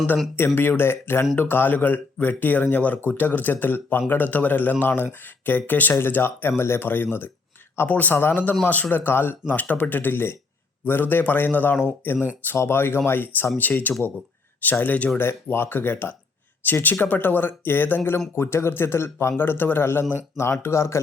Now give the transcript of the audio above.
എംപിയുടെ രണ്ടു കാലുകൾ വെട്ടിയെറിഞ്ഞവർ കുറ്റകൃത്യത്തിൽ പങ്കെടുത്തവരല്ലെന്നാണ് KK Shailaja MLA പറയുന്നത്. അപ്പോൾ സദാനന്ദൻ മാസ്റ്ററുടെ കാൽ നഷ്ടപ്പെട്ടിട്ടില്ലേ? വെറുതെ പറയുന്നതാണോ എന്ന് സ്വാഭാവികമായി സംശയിച്ചു പോകും ശൈലജയുടെ വാക്ക് കേട്ടാൽ. ശിക്ഷിക്കപ്പെട്ടവർ ഏതെങ്കിലും കുറ്റകൃത്യത്തിൽ പങ്കെടുത്തവരല്ലെന്ന് നാട്ടുകാർക്കെല്ലാം.